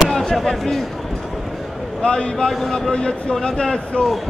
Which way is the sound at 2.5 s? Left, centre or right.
Centre.